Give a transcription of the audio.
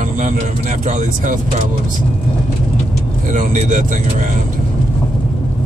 And under them, and after all these health problems, they don't need that thing around.